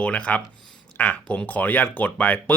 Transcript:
นะครับ อ่ะผมขออนุญาตกดไปปึ๊บ